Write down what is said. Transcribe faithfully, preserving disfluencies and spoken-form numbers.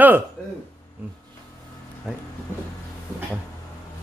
Ừ. Ừ. Đấy. Rồi.